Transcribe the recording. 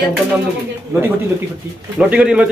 লতিখটি, লতিখটি। লতিখটি।